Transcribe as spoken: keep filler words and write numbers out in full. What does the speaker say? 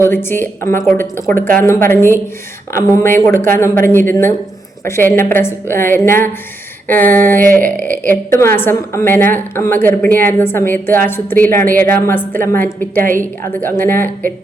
ചോദിച്ച് അമ്മ കൊടു കൊടുക്കാമെന്നും പറഞ്ഞ് അമ്മുമ്മയും കൊടുക്കാമെന്നും പറഞ്ഞിരുന്ന്. പക്ഷേ എന്നെ പ്രസ് എന്നെ എട്ട് മാസം അമ്മേനെ അമ്മ ഗർഭിണിയായിരുന്ന സമയത്ത് ആശുപത്രിയിലാണ്. ഏഴാം മാസത്തിൽ അമ്മ അഡ്മിറ്റായി. അത് അങ്ങനെ.